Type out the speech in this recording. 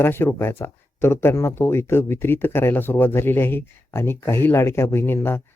1500 रुपयाचा, तर त्यांना तो इथं वितरित करायला सुरुवात झालेली आहे आणि काही लाडक्या बहिणींना.